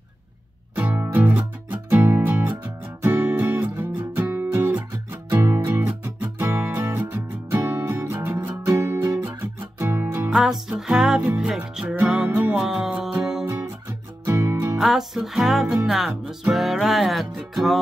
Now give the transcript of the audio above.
I still have your picture on the wall. I still have the nightmares where I had to call.